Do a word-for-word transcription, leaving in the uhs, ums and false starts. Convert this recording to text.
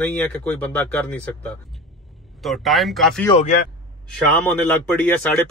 नहीं है कि कोई बंदा कर नहीं सकता। तो टाइम काफी हो गया, शाम होने लग पड़ी है, साढ़े।